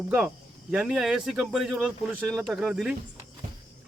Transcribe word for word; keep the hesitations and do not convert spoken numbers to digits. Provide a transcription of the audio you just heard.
गाव यांनी I S C कंपनीच्या विरोधात पोलीस स्टेशनला तक्रार दिली.